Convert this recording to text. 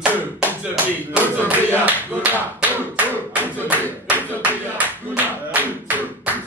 Utopia, Guna, Utopia, Guna.